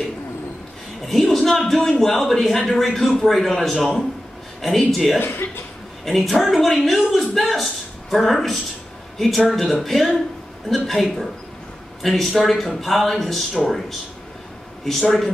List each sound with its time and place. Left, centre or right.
1.3 s a man's voice: centre
5.2 s speech: left
6.0 s a man's voice: centre